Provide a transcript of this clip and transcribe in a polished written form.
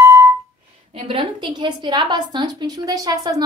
Lembrando que tem que respirar bastante pra gente não deixar essas